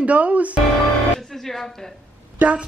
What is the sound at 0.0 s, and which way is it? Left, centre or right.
Speech, right.